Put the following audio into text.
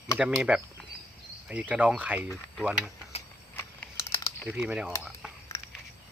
มันจะมีแบบ ไอ้กระดองไข่อยู่ตัวนึง ที่พี่ไม่ได้ออกอะ